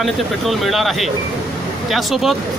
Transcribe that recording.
ते पेट्रोल मिळणार आहे. त्यासोबत.